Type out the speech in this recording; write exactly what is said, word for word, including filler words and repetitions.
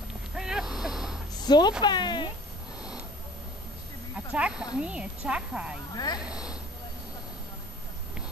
Super! A čakaj, nie, čakaj.